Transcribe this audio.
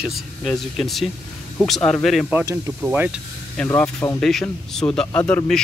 As you can see, hooks are very important to provide in raft foundation, so the other mesh.